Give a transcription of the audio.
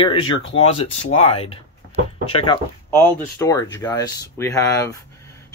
Here is your closet slide. Check out all the storage, guys. We have